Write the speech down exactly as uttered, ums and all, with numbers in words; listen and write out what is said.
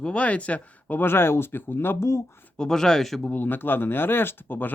Розвивається. Побажаю успіху НАБУ, побажаю, щоб був накладений арешт, побажаю.